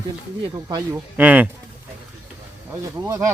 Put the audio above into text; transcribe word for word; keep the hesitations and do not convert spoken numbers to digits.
เป็นที่สงสัยอยู่ เออ เราอยากรู้ว่าถ้า